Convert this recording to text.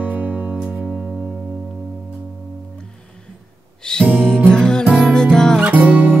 叱られた後。